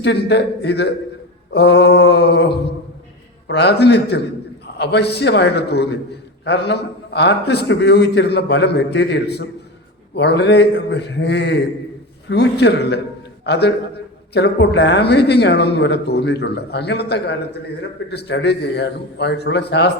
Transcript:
ഇത് പ്രാതിനിധ്യം അവശ്യമായിട്ട് തോന്നി. കാരണം ആർട്ടിസ്റ്റ് ഉപയോഗിച്ചിരുന്ന പല മെറ്റീരിയൽസും വളരെ ഫ്യൂച്ചറിൽ അത് ചിലപ്പോൾ ഡാമേജിങ് ആണെന്ന് വരെ തോന്നിയിട്ടുണ്ട്. അങ്ങനത്തെ കാലത്തിൽ ഇതിനെപ്പറ്റി സ്റ്റഡി ചെയ്യാനും ആയിട്ടുള്ള.